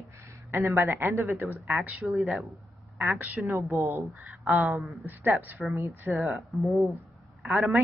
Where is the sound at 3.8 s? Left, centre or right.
Right.